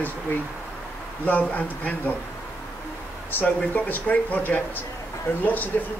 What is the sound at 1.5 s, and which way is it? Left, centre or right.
Speech, left.